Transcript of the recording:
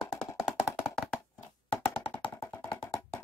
(no speech)